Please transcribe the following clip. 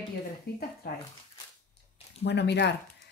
Piedrecitas trae. Bueno, mirar.